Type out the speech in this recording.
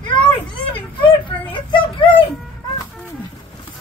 You're always leaving food for me. It's so great.